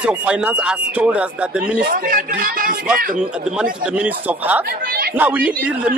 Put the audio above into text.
Of Finance has told us that the minister disbursed the money to the Minister of Health. Now we need the